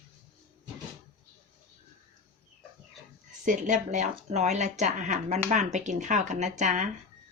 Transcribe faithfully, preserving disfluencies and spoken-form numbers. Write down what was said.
เสร็จเรียบร้อยแล้วจ้ะอาหารบ้านๆไปกินข้าวกันนะจ๊ะ